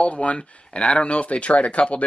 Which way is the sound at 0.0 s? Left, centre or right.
Left.